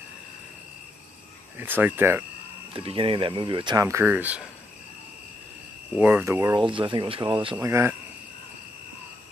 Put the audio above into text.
It's like that, the beginning of that movie with Tom Cruise. War of the Worlds, I think it was called, or something like that.